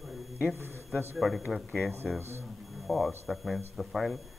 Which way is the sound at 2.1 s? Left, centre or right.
Right.